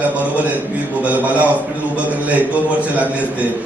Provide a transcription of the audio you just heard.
बरोबर आहे की मला हॉस्पिटल उभं करायला 1-2 वर्ष लागले असते.